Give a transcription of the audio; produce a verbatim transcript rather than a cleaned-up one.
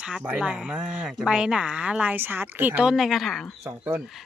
ชัด ใบหนามากจะ ใบหนาลายชัด กี่ต้นในกระถาง สองต้น